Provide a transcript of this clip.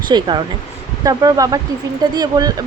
সেই কারণে। তারপর বাবার টিফিনটা দিয়ে।